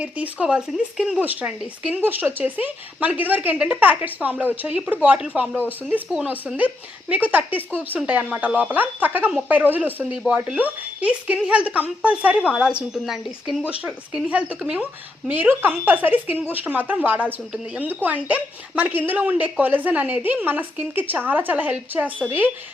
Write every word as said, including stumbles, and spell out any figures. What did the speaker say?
మీరు తీసుకోవాల్సింది skin booster అండి. స్కిన్ బూస్టర్ వచ్చేసి మనకి ఇదివరకు ఏంటంటే ప్యాకెట్స్ ఫామ్లో వచ్చాయి, ఇప్పుడు బాటిల్ ఫామ్లో వస్తుంది, స్పూన్ వస్తుంది. మీకు థర్టీ స్కూప్స్ ఉంటాయి అన్నమాట లోపల. చక్కగా ముప్పై రోజులు వస్తుంది ఈ బాటిల్. ఈ skin health compulsory వాడాల్సి ఉంటుందండి. Skin booster, skin హెల్త్కి మేము మీరు compulsory skin booster మాత్రం వాడాల్సి ఉంటుంది. ఎందుకు అంటే మనకి ఇందులో ఉండే కొలజన్ అనేది మన స్కిన్కి చాలా చాలా హెల్ప్ చేస్తుంది.